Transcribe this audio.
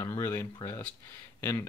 I'm really impressed. And